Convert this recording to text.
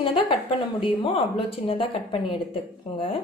சின்னதாக கட் பண்ண முடியுமோ அவ்வளோ சின்னதாக கட் பண்ணி எடுத்துக்கோங்க.